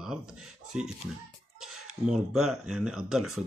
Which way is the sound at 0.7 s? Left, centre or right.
Centre.